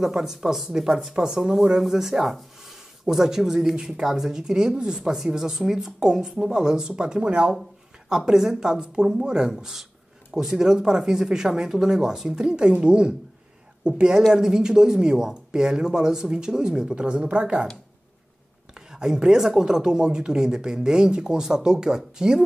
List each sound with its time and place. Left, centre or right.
0.1 s speech: centre
8.1 s speech: centre
18.8 s speech: centre